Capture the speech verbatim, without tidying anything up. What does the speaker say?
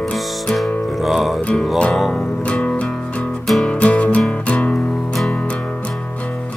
That I belong.